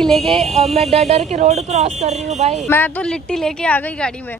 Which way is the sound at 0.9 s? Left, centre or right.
Right.